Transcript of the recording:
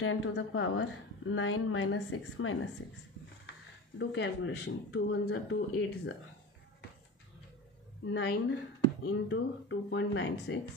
10 to the power 9 minus 6 minus 6. Do calculation. 2 1 2 8 9 into 2.96.